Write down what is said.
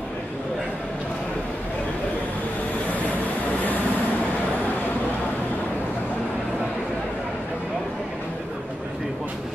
(no speech)